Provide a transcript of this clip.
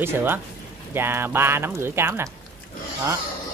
Sữa và 3 nắm rưỡi cám nè. Đó.